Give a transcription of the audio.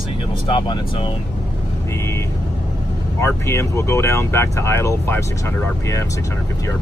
It'll stop on its own. The RPMs will go down back to idle, 500-600 RPM, 650